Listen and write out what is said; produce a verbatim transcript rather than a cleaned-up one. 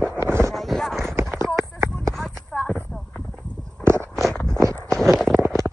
There you go. Of course, this one's much faster.